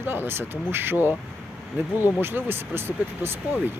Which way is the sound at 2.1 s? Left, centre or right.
Right.